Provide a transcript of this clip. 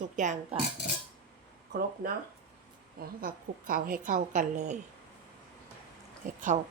ทุกอย่างก็ ครบเนาะ แล้วก็คลุกเคล้าให้เข้ากันเลย ให้เข้า